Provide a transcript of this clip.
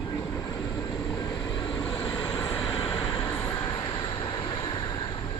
(no speech)